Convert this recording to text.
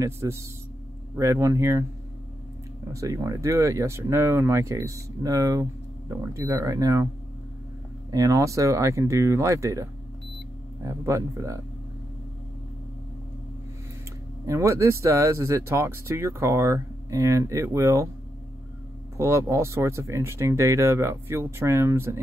It's this red one here. So you want to do it, yes or no. In my case, no. Don't want to do that right now. And also I can do LiveData. I have a button for that. And what this does is it talks to your car and it will pull up all sorts of interesting data about fuel trims and